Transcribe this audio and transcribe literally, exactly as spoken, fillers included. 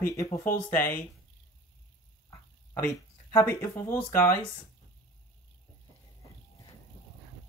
Happy April Fool's Day. I mean, happy April Fool's, guys.